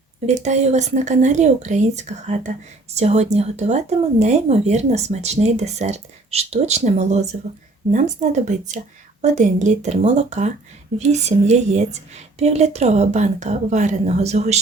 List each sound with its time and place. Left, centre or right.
0.3 s speech: right